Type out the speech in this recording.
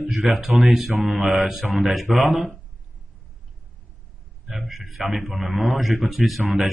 Je vais retourner sur mon dashboard. Hop, je vais le fermer pour le moment. Je vais continuer sur mon dashboard.